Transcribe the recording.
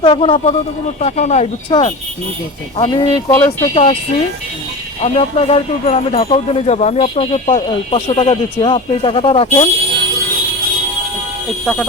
তো এখন আপাতত কোনো টাকা নাই, বুঝছেন? ঠিক আছে। আমি কলেজ থেকে আসছি, আমি আপনার গাড়িতে উঠবেন, আমি ঢাকা উদ্যানে যাবো। আমি আপনাকে 500 টাকা দিচ্ছি। হ্যাঁ, আপনি এই টাকাটা রাখেন, এই টাকাটা।